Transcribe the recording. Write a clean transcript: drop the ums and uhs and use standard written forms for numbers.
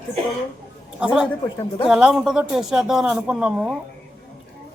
అసలు first time కదా. ఎలా ఉంటుందో టేస్ట్ చేద్దామని అనుకున్నాము.